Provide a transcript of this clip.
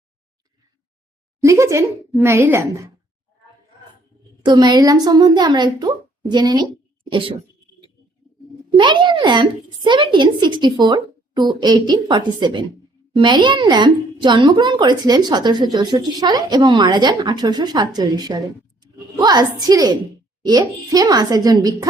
লিখেছেন Mary lamb. তো Mary lamb সম্বন্ধে আমরা একটু জেনে নিই, এসো। Marianne Lamb, 1764 to 1847. Marianne Lamb জন্মগ্রহণ করেছিলেন 1764 সালে এবং মারা যান 1847 সালে। ওয়াজ ছিলেন, এ ফেমাস একজন বিখ্যাত।